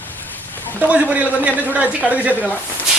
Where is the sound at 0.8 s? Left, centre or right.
Centre.